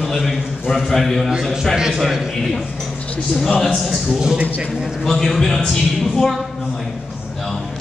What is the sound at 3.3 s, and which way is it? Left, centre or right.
Speech, centre.